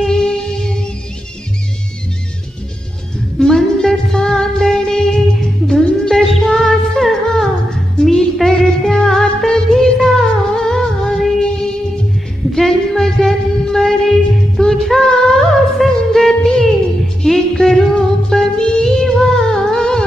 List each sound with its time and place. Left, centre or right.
0.0 s music: centre
3.3 s music: centre
12.5 s music: centre
15.0 s music: left
15.3 s music: centre